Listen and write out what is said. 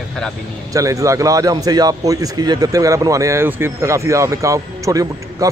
खराबी नहीं है। चलें जज़ाकल्लाह। आज हमसे ये आपको इसकी ये गत्ते वगैरह बनवाने हैं, उसकी काफ़ी आपने कहा छोटी काफ़ी।